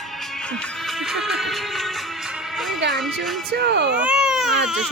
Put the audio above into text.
তুমি গান শুনছো? আচ্ছা।